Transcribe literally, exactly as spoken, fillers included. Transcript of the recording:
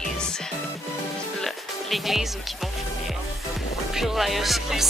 L'église où ils vont filmer Pretty Liars.